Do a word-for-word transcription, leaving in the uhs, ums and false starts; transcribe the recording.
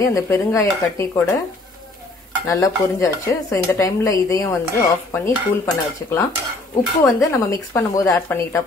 அந்த பெருங்காய கட்டி கூட நல்லா பொரிஞ்சாச்சு. ஸோ இந்த டைமில் இதையும் வந்து ஆஃப் பண்ணி கூல் பண்ண வச்சுக்கலாம். உப்பு வந்து நம்ம மிக்ஸ் பண்ணும்போது ஆட் பண்ணிக்கிட்டா.